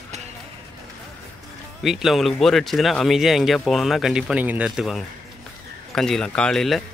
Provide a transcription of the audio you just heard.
வீட்டில் உங்களுக்கு போர் அடிச்சதுன்னா அமைதியாக எங்கேயா போகணுன்னா கண்டிப்பாக நீங்கள் இந்த இடத்துக்கு வாங்க, உட்காந்துக்கலாம். காலையில்.